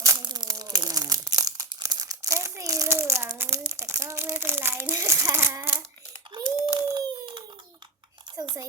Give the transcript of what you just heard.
ให้ดู เป็นอะไร ได้สีเหลือง แต่ก็ไม่เป็นไรนะคะ นี่ สงสัย